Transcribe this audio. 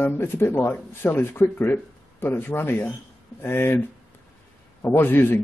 It's a bit like Sally's Quick Grip, but it's runnier. And I was using